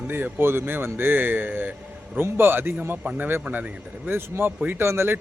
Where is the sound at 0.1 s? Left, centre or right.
Right.